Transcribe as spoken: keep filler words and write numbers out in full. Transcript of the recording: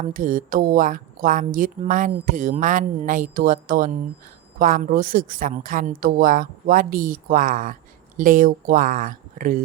ถือตัว ความยึดมั่นถือมั่นในตัวตน ความรู้สึกสำคัญตัวว่าดีกว่า เลวกว่า หรือ